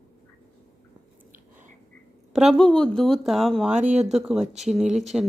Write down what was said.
ప్రభువు దూత వారి యొద్దకు వచ్చి నిలిచెను.